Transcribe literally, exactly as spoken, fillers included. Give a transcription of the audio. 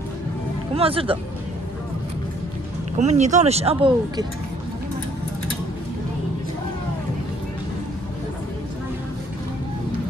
고모 저도. 고모 니도를 샤보 게.